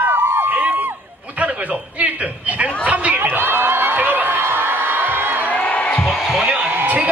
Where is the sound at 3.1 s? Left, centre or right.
Right.